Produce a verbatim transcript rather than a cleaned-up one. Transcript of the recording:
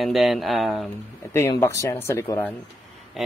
And then, um, ito yung box niya nasa likuran.